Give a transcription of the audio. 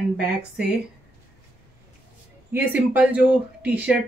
And back से ये simple जो टी शर्ट।